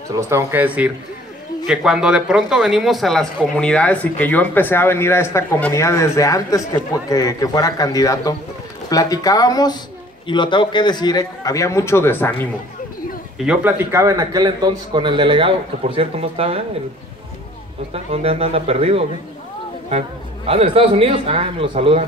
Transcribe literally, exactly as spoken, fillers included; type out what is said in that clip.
Se los tengo que decir, que cuando de pronto venimos a las comunidades y que yo empecé a venir a esta comunidad desde antes que, que, que fuera candidato, platicábamos, y lo tengo que decir, eh, había mucho desánimo. Y yo platicaba en aquel entonces con el delegado, que por cierto no estaba, ¿eh? El, ¿no está? ¿Dónde anda? ¿Anda perdido o qué? Ah, ¿anda en Estados Unidos? Ah, me lo saluda.